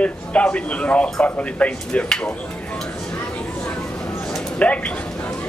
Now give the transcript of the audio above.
David was on horseback when they painted it, of course. Next.